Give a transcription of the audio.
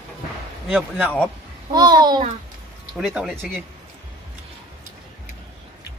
Na off? Oo. Ulit, ulit. Sige.